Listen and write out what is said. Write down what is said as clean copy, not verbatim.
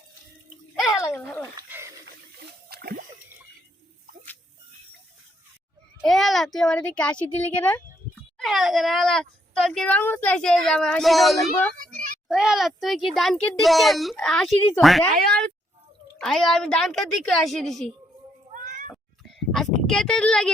এ হেলা হেলা। এ হেলা, তুই আমার দিকে হাসি দিলি কেন? হেলা হেলা, তোর কি রং উঠলাইছে যে আমার হাসি দেওয়া লাগবো? ওই হেলা, তুই কি ধান কেটে দিকে হাসি দিছ? আয়ো, আমি ধান কেটে দিকে হাসি দিছি। আজকে কেটে লাগে।